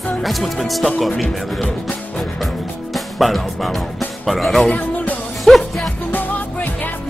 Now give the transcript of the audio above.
That's what's been stuck on me, man.